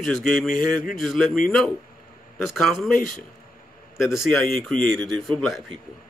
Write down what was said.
Just gave me head. You just let me know. That's confirmation that the CIA created it for black people.